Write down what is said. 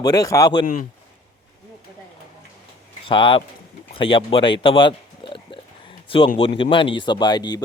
บ่เด้อขาเพิ่น ขาขยับบ่ได้แต่ว่า ช่วงบนขึ้นมานี่สบายดี